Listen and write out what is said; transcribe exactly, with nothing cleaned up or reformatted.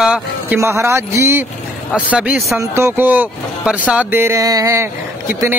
कि महाराज जी सभी संतों को प्रसाद दे रहे हैं। कितने।